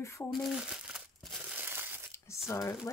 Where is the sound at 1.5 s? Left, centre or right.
Right.